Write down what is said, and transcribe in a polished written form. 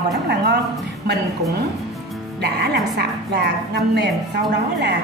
Và rất là ngon. Mình cũng đã làm sạch và ngâm mềm, sau đó là.